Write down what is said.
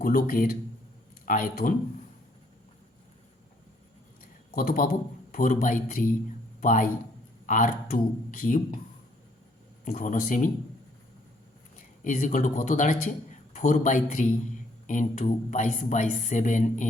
গোলকের আয়তন কত পাবো? 4/3 pi r2 cube ঘন semi is equal to কত দাঁড়াচ্ছে? 4/3 into 22/7।